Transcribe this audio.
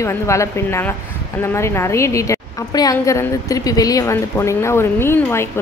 வந்து வலை பின்னாங்க, அந்த மாதிரி நிறைய டீட்டெயில். அப்படி அங்கேருந்து திருப்பி வெளியே வந்து போனீங்கன்னா ஒரு மீன் வாய்க்கு.